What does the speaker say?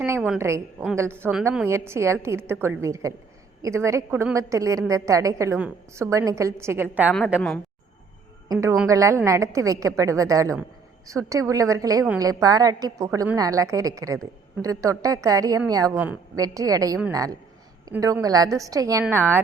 பிரச்சனை ஒன்றை உங்கள் சொந்த முயற்சியால் தீர்த்து கொள்வீர்கள். இதுவரை குடும்பத்தில் இருந்த தடைகளும் சுப நிகழ்ச்சிகள் தாமதமும் இன்று உங்களால் நடத்தி வைக்கப்படுவதாலும் சுற்றி உள்ளவர்களே உங்களை பாராட்டி புகழும் நாளாக இருக்கிறது. இன்று தொட்ட காரியம் யாவும் வெற்றியடையும் நாள். இன்று உங்கள் அதிர்ஷ்ட எண் 6.